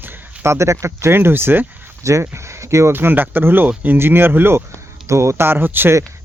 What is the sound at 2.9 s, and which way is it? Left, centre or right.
Speech, right.